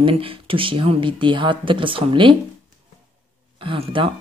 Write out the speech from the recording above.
توشيهم بيديها تدقلصهم لي هكذا.